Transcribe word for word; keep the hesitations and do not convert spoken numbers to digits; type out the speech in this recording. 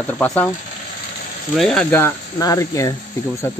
Terpasang sebenarnya agak narik ya, tiga puluh satu.